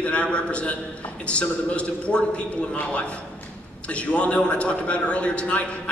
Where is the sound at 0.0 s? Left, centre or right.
Left.